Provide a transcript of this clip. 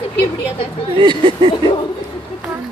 Puberty at that time.